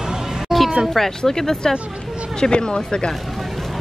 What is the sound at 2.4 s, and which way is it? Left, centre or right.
Speech, left.